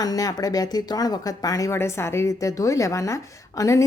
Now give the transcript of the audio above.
પાનને આપણે 2થી 3 વખત પાણી વડે સારી રીતે ધોઈ લેવાના અને.